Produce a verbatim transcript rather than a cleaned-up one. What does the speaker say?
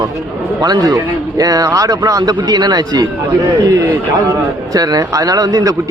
வளைஞ்சிரும். ஆடு அப்படின்னா அந்த குட்டி என்னென்னாச்சு? சரிண்ணே. அதனால வந்து இந்த குட்டி.